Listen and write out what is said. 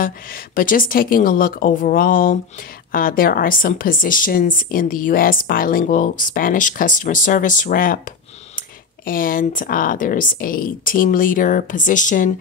But just taking a look overall, there are some positions in the U.S. bilingual Spanish customer service rep, and there's a team leader position.